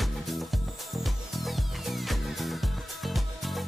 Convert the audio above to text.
(no speech)